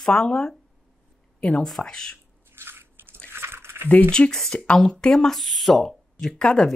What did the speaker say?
Fala e não faz. Dedique-se a um tema só, de cada vez.